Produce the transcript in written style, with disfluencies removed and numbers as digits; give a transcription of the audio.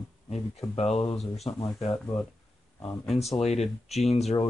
Maybe Cabela's or something like that, but insulated jeans are